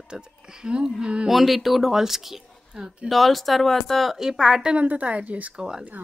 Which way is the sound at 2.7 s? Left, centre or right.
Right.